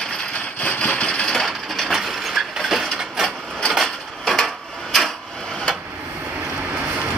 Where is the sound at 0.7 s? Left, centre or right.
Left.